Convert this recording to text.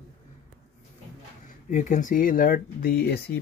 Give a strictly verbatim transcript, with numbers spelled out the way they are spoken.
You can see alert the A C.